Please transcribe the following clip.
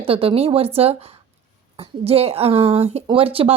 तर तुम्ही वरचं जे वरची बाजू.